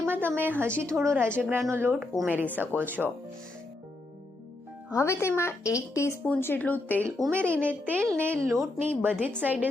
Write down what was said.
એમાં તમે હજી થોડો રાજગરાનો લોટ ઉમેરી શકો છો. હવે તેમાં 1 ટીસ્પૂન જેટલું તેલ ઉમેરીને તેલને લોટની બધી જ સાઈડે.